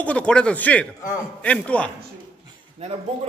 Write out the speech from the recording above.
Beaucoup de Corée du Sud. Aime-toi. Nee na beaucoup.